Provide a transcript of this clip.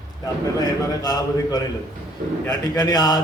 ते आपल्याला येणाऱ्या काळामध्ये कळेलच. या ठिकाणी आज.